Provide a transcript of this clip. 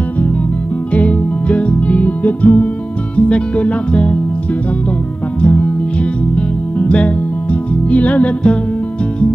Et le pire de tout, c'est que l'enfer sera ton partage. Mais il en est un.